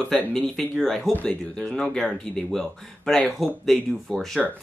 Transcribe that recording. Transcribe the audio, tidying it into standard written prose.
Fett minifigure. I hope they do. There's no guarantee they will, but I hope they do for sure.